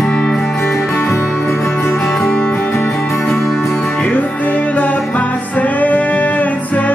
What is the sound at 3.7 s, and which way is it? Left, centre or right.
Music, left.